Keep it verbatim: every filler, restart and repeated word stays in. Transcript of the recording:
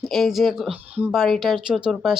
এই যে বাড়িটার চতুর্পাশে।